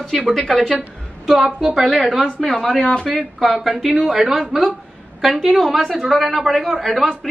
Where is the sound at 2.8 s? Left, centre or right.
Left.